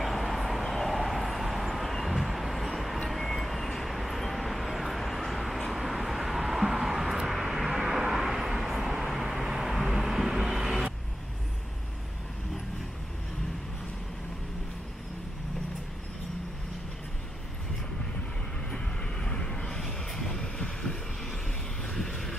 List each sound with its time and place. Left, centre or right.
0.0 s vehicle: centre
19.2 s vehicle: centre
20.3 s a sound: centre
21.9 s vehicle: centre